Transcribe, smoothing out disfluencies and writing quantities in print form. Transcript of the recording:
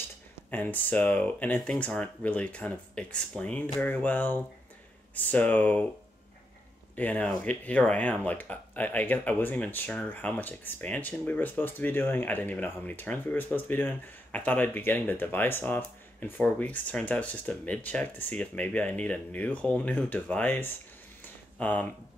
And then things aren't really kind of explained very well. So, you know, here I am, like, I guess I wasn't even sure how much expansion we were supposed to be doing. I didn't even know how many turns we were supposed to be doing. I thought I'd be getting the device off in 4 weeks. Turns out it's just a mid-check to see if maybe I need a whole new device.